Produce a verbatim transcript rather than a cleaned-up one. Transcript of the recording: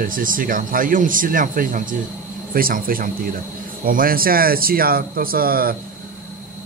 是气缸，它用气量非常低，非常非常低的。我们现在气压都是。